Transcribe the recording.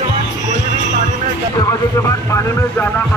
6 बजे के बाद पानी में जाना।